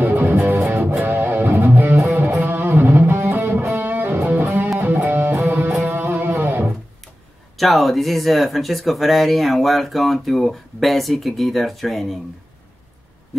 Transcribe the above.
Ciao, this is Francesco Fareri and welcome to Basic Guitar Training.